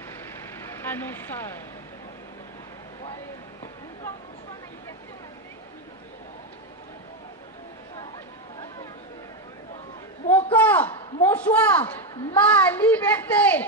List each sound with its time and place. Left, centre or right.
0.6 s vehicle: centre
10.3 s a sound: centre
11.2 s a woman's voice: centre